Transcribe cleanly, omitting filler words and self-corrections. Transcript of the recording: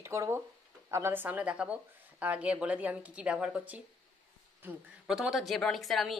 করব, আপনাদের সামনে দেখাবো। আগে বলে দিই আমি কী কী ব্যবহার করছি। প্রথমত জেব্রনিক্সের আমি